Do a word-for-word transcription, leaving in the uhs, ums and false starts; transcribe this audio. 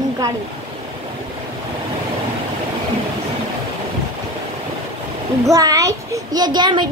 गाड़ी। गाइस ये गेम।